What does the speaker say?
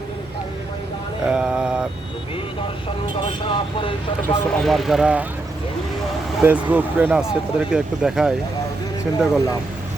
আমার যারা Facebook friend আছে তাদেরকে একটু দেখাই চিন্তা করলাম।